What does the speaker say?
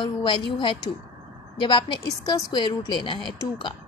और वो वैल्यू है 2। जब आपने इसका स्क्वायर रूट लेना है 2 का।